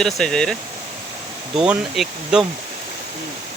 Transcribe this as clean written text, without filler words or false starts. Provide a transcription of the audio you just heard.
Size आहे रे दोन एकदम.